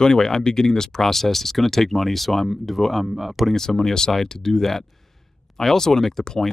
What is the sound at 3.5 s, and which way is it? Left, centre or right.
Speech, centre.